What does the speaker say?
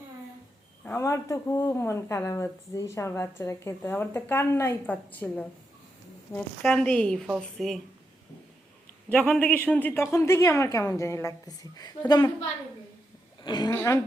আমার তো খুব মন খারাপ হচ্ছে যে এই সব বাচ্চারা খেতে, আমার তো কান্নাই পাচ্ছিল, কান্দিই ফলছি। যখন থেকে শুনছি তখন থেকেই আমার কেমন জানি লাগতেছে। তো আমি।